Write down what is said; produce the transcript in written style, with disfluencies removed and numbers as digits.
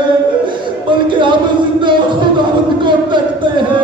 बल्कि हम जिंदा खुदावंद को तकते हैं।